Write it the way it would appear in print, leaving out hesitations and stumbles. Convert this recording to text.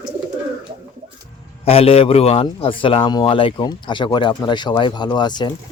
Hello everyone, আসসালামু আলাইকুম। আশা করি আপনারা সবাই ভালো আছেন।